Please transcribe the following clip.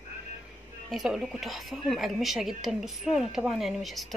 عايزه أقول لكم تحفة ومقرمشه جدا. بصوا أنا طبعا يعني مش.